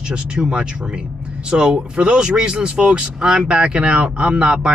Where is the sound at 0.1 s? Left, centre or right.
Centre.